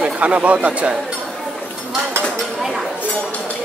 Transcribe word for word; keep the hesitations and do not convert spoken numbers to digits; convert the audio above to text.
खाना बहुत अच्छा है।